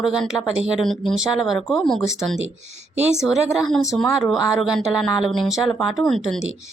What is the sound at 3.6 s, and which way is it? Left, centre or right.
Speech, centre.